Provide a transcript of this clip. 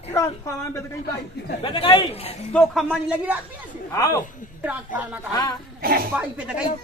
Transformer बिद गई by. बिद गई। दो खम्बा नहीं लगी रात में ऐसे? हाओ। ट्रांसफार्मर का। हाँ। बाई बिद गई।